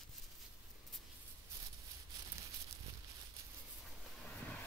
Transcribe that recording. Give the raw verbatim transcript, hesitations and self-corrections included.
(no speech)